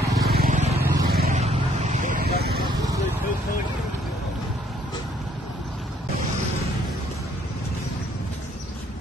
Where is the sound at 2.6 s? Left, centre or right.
Centre.